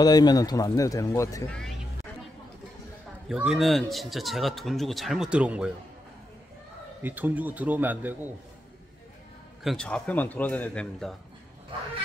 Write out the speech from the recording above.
돌아다니면 돈 안 내도 되는 것 같아요. 여기는 진짜 제가 돈 주고 잘못 들어온 거예요. 이 돈 주고 들어오면 안 되고 그냥 저 앞에만 돌아다녀야 됩니다.